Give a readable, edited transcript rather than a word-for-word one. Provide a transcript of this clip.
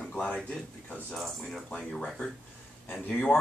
I'm glad I did because we ended up playing your record. And here you are.